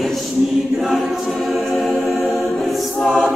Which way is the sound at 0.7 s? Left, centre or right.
Centre.